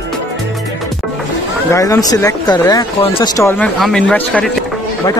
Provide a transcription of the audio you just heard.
Guys हम select कर रहे हैं कौन सा स्टॉल में हम इन्वेस्ट करें, बट।